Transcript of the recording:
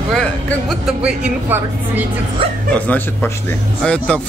Как будто бы инфаркт светится. А значит, пошли. Это